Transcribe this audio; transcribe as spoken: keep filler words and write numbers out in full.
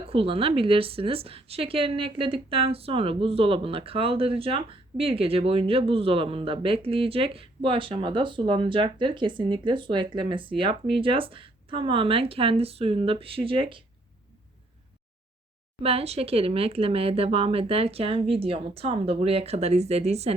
Kullanabilirsiniz. Şekerini ekledikten sonra buzdolabına kaldıracağım. Bir gece boyunca buzdolabında bekleyecek. Bu aşamada sulanacaktır. Kesinlikle su eklemesi yapmayacağız. Tamamen kendi suyunda pişecek. Ben şekerimi eklemeye devam ederken videomu tam da buraya kadar izlediyseniz